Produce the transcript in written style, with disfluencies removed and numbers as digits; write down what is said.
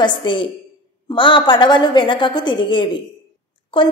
వస్తే మా పడవలు వెనకకు తిరిగేవి.